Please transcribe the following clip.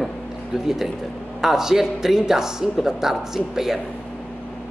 Do dia 30. Às 0:30 às 5 da tarde, 5 PM.